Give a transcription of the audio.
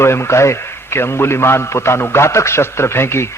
એમ કહે કે અંગુલીમાન પોતાનું ઘાતક શસ્ત્ર ફેંકી.